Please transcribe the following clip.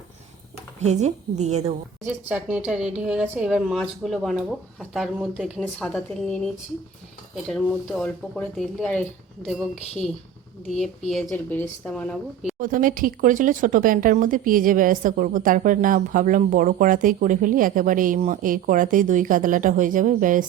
ভেজে দিয়ে দেবো। যে চাটনিটা রেডি হয়ে গেছে, এবার মাছগুলো বানাবো। আর তার মধ্যে এখানে সাদা তেল নিয়ে নিয়েছি, এটার মধ্যে অল্প করে তেল দিয়ে আর দেবো ঘি দিয়ে পেঁয়াজের বেরেস্তা বানাবো। প্রথমে ঠিক করেছিল ছোটো প্যানটার মধ্যে পেঁয়াজের বেরেস্তা করব, তারপরে না ভাবলাম বড় কড়াতেই করে ফেলি, একেবারে এই কড়াতেই দই কাতলাটা হয়ে যাবে। বেরেস্তা।